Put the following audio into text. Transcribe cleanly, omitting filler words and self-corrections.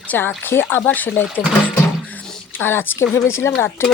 চা খেয়ে আবার সেলাইতে বসবো। আর আজকে ভেবেছিলাম রাত্রে।